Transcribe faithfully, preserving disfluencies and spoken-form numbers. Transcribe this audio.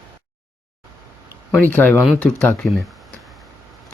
on iki hayvanlı Türk takvimi.